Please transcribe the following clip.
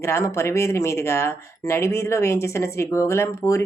గ్రామ పొరవీధుల మీదుగా నడివీధిలో వేంచేసిన శ్రీ గోగులంపూరి.